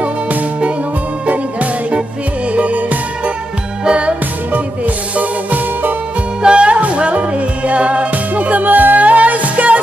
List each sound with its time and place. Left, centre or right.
0.0 s music: right
4.5 s music: right
6.4 s music: right